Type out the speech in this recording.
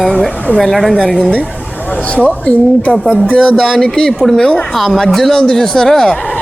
వెళ్ళడం జరిగింది. సో ఇంత పెద్ద దానికి ఇప్పుడు మేము ఆ మధ్యలో ఉంది చూసారా,